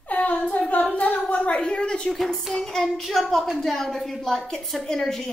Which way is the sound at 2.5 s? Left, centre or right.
Centre.